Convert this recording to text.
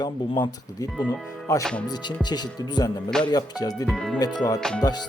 Bu mantıklı değil. Bunu aşmamız için çeşitli düzenlemeler yapacağız. Dediğim gibi metro hattında.